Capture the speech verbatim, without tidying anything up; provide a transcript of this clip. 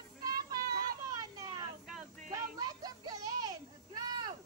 Come on now. Let's go, D. Don't let them get in. Let's go.